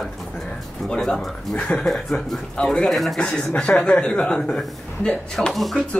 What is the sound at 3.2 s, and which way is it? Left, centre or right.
Speech, centre.